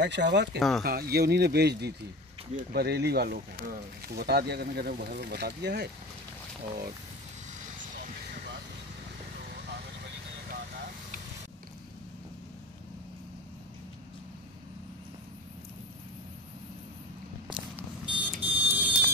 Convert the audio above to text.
शाहबाद के। हाँ, ये उन्हीं ने बेच दी थी बरेली वालों को। तो बता दिया करने बता दिया है और।